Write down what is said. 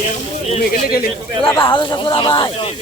સુરાભાઈ, હાલો છે સુરાભાઈ.